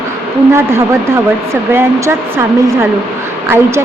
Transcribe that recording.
पुन्हा धावत धावत सगळ्यांच्यात सामील झालो. आईच्या.